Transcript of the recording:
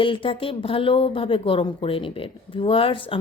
তেলটাকে ভালোভাবে গরম করে নেবেন। ভিউয়ার্স,